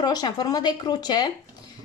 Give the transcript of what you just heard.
Roșia în formă de cruce.